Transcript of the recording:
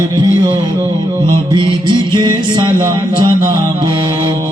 প্রিয় নবীজিকে সালাম জানাবো।